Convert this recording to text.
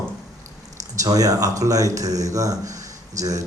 저희 acolyte가 이제.